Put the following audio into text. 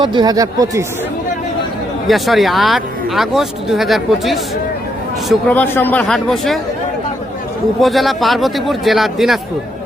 2025, 8 August 2025 শুক্রবার সোমবার হাট বসে, উপজেলা পার্বতীপুর, জেলা দিনাজপুর।